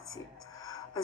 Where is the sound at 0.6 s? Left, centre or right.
Centre.